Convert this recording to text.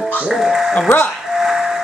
Alright.